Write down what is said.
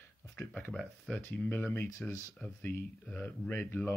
I've stripped back about 30 millimeters of the red